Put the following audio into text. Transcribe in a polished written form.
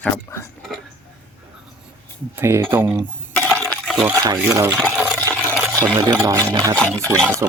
ครับ เทตรง ตัวไข่ที่เรา คนไว้เรียบร้อยแล้วนะครับตรงส่วนผสม